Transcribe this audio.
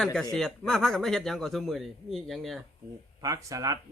านเกษตรมาพากันมาเฮ็ดหยังก่อนซุมื้อนี่มีหยังเนี่ย ปลูกผักสลัด